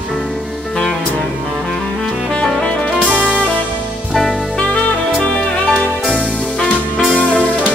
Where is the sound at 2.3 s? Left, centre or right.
Left.